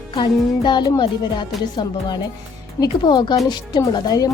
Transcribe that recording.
കണ്ടാലും മതി വരാത്തൊരു സംഭവമാണ്. എനിക്ക് പോകാൻ ഇഷ്ടമുള്ള, അതായത്.